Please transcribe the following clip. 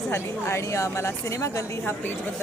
झाली आणि मला सिनेमा गल्ली ह्या पेजबद्दल.